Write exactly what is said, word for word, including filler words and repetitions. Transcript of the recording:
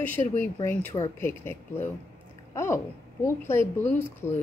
What should we bring to our picnic, Blue? Oh, we'll play Blue's Clues.